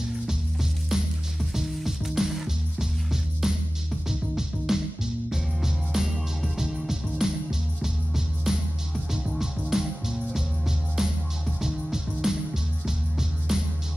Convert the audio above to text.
(no speech)